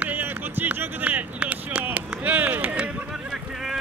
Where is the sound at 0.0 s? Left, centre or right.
Right.